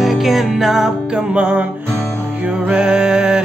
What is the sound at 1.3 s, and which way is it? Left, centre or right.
Music, centre.